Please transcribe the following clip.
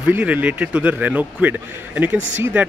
Heavily related to the Renault Kwid, and you can see that.